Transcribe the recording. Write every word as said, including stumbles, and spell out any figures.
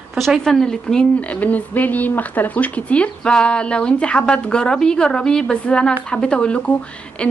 فشايفه ان الاتنين بالنسبة لي ما اختلفوش كتير، فلو انت حابة تجربي جربي، بس أنا بس حبيت أقول لكم ان.